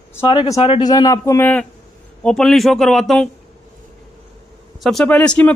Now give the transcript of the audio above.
सारे के सारे डिज़ाइन आपको मैं ओपनली शो करवाता हूँ। सबसे पहले इसकी मैं